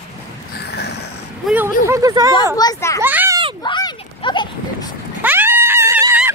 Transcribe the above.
Wait, what the heck is that? What was that? Run! Run! Okay. Ah!